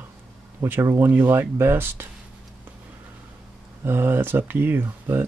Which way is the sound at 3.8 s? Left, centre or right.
Right.